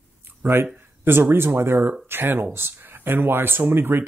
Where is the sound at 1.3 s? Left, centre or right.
Right.